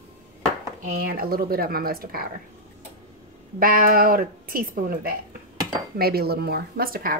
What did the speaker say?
And a little bit of my mustard powder. About a teaspoon of that. Maybe a little more mustard powder.